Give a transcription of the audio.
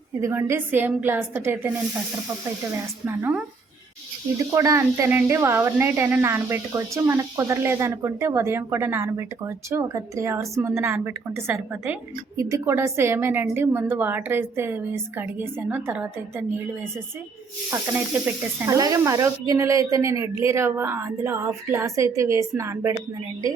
ఇదిగోండి, same glass తోటి అయితే నేను పెసరపప్పు అయితే వేస్తున్నాను. ఇది కూడా అంతేనండి, ఓవర్ నైట్ అయినా నానబెట్టుకోవచ్చు. మనకు కుదరలేదనుకుంటే ఉదయం కూడా నానబెట్టుకోవచ్చు. ఒక 3 అవర్స్ ముందు నానబెట్టుకుంటే సరిపోతాయి. ఇది కూడా సేమేనండి. ముందు వాటర్ అయితే వేసి కడిగేసాను, తర్వాత అయితే నీళ్ళు వేసేసి పక్కనైతే పెట్టేసాను. అలాగే మరొక గిన్నెలో అయితే నేను ఇడ్లీ రవ్వ అందులో హాఫ్ గ్లాస్ అయితే వేసి నానబెడుతున్నానండి.